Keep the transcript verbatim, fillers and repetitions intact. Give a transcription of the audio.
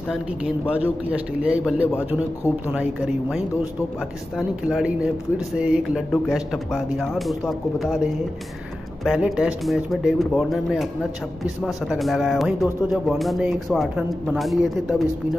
पाकिस्तान की गेंदबाजों की ऑस्ट्रेलियाई बल्लेबाजों ने खूब धुनाई करी। वहीं दोस्तों पाकिस्तानी खिलाड़ी ने फिर से एक लड्डू कैच टपका दिया। हाँ दोस्तों, आपको बता दें पहले टेस्ट मैच में डेविड वार्नर ने अपना छब्बीसवां शतक लगाया। वहीं दोस्तों जब वार्नर ने एक सौ आठ रन बना लिए थे तब स्पिनर।